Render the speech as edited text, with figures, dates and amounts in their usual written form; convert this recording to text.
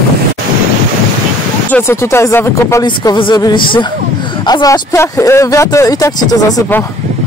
Że co tutaj za wykopalisko wy zrobiliście. A zobacz, piach, wiatr i tak ci to zasypał.